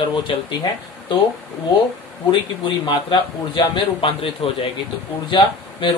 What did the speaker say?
वो चलती है तो वो पूरी की पूरी मात्रा ऊर्जा में रूपांतरित हो जाएगी। तो ऊर्जा में